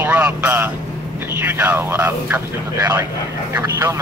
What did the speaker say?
Rob, as you know, coming to the Valley, there were so